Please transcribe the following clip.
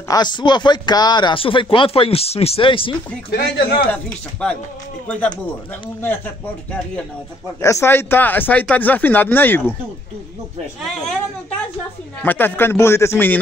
A sua foi cara. A sua foi quanto? Foi uns 6, 5? 5.500 à vista, pago. É coisa boa. Não é essa porcaria, não. Essa porcaria. Essa aí tá desafinada, né, Igor? Tudo, não presta. É, ela não tá desafinada. Mas tá ficando bonito esse menino.